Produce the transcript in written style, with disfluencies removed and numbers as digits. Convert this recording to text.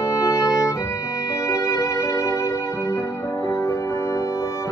(no speech)